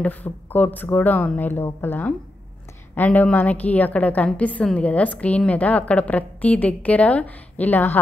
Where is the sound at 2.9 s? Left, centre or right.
Left.